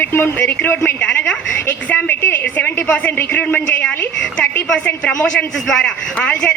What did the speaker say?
Recruitment అనగా exam పెట్టి 70% recruitment చేయాలి. 30% ప్రమోషన్స్ ద్వారా ఆల్.